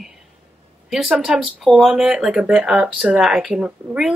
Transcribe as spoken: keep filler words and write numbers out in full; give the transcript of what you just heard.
I do sometimes pull on it like a bit up so that I can really